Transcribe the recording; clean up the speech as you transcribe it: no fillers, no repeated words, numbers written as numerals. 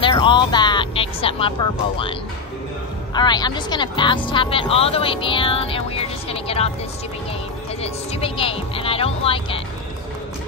They're all back except my purple one. All right, I'm just gonna fast tap it all the way down, and we are just gonna get off this stupid game because it's a stupid game and I don't like it.